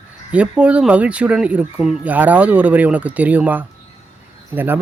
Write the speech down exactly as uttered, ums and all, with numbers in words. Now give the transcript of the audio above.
எப்பொழுதும் மகிழ்ச்சியுடன் இருக்கும் யாராவது ஒருவரை உனக்கு தெரியுமா? இந்த நபர்.